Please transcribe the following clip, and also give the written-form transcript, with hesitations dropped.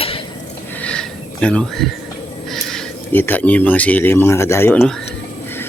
Ano? Kita niyo yung mga sili, mga kadayo, no?